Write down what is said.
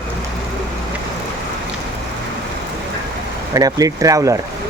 आणि आपली ट्रॅव्हलर.